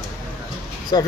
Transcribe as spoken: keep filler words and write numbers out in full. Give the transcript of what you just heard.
صافي.